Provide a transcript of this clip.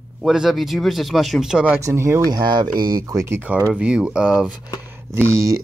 What is up, YouTubers? It's Mushrooms Toybox, and here we have a Kwikee car review of the